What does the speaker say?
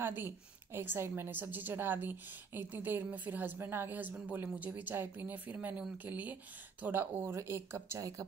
दी, एक साइड मैंने सब्जी चढ़ा दी। इतनी देर में फिर हस्बैंड आ गए, हस्बैंड बोले मुझे भी चाय पीनी है। फिर मैंने उनके लिए थोड़ा और एक कप चाय का।